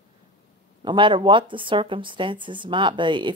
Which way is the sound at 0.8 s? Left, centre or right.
Centre.